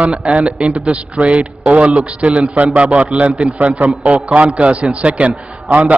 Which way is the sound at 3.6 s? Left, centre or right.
Right.